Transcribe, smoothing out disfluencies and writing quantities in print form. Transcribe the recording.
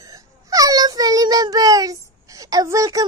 Hello family members and welcome.